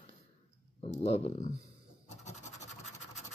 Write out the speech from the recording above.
11.